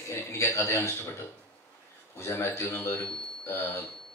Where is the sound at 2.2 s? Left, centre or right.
Left.